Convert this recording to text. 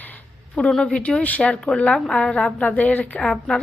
পুরোনো ভিডিওই শেয়ার করলাম। আর আপনারা।